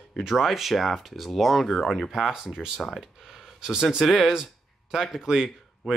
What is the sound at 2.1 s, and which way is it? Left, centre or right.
Speech, centre.